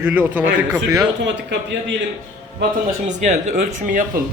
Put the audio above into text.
Sürgülü otomatik kapıya. Aynen, Sürgülü otomatik kapıya diyelim vatandaşımız geldi, ölçümü yapıldı.